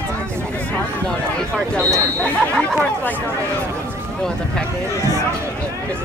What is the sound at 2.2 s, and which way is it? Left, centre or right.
Chatter, centre.